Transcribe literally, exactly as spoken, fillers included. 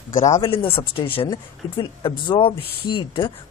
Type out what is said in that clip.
Gravel in the substation, it will absorb heat.